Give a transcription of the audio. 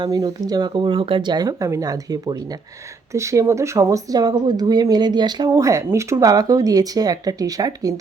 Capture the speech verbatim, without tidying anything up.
আমি নতুন জামা কাপড় হোক আর যাই হোক, আমি না ধুয়ে পরি না। তো সে মতো সমস্ত জামা কাপড় ধুয়ে মেলে দিয়ে আসলাম। ও হ্যাঁ, মিষ্টুর বাবাকেও দিয়েছে একটা টি শার্ট, কিন্তু।